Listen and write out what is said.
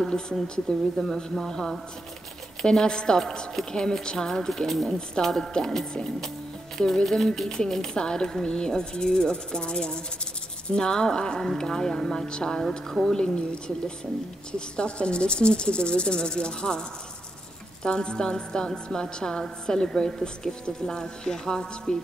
Listen to the rhythm of my heart. Then I stopped, became a child again, and started dancing. The rhythm beating inside of me, of you, of Gaia. Now I am Gaia, my child, calling you to listen, to stop and listen to the rhythm of your heart. Dance, dance, dance, my child, celebrate this gift of life, your heartbeat.